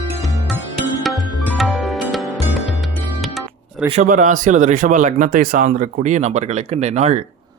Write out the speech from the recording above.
ரிஷப ராசி அல்லது ரிஷப லக்னத்தை சார்ந்திருக்கக்கூடிய நபர்களுக்கு இன்றைய நாள்.